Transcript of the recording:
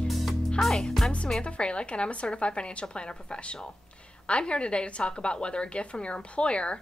Hi, I'm Samantha Froehlich, and I'm a certified financial planner professional. I'm here today to talk about whether a gift from your employer